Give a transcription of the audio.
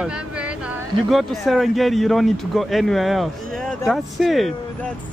Remember that. You go to Serengeti, you don't need to go anywhere else. Yeah, that's it. True, that's